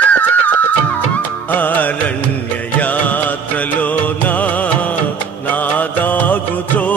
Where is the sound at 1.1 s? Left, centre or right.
Left.